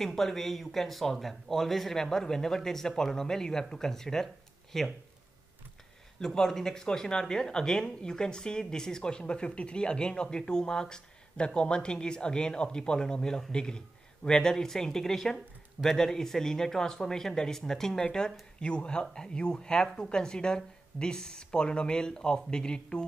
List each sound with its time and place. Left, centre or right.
0.0 s speech: centre
6.1 s speech: centre